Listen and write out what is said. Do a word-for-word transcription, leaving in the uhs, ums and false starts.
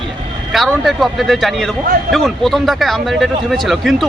কারণটা একটু আপনাদের জানিয়ে দেবো। দেখুন, প্রথম ধাক্কায় আমদানিটা একটু থেমেছিল, কিন্তু।